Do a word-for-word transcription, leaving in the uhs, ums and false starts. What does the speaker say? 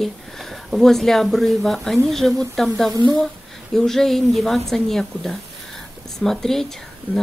Возле обрыва. Они живут там давно, и уже им деваться некуда. Смотреть на